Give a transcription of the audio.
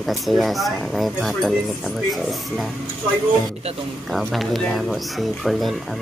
Pa siya sa ngay buhaton inig abot sa isla. Then kauban din namo si Pauline.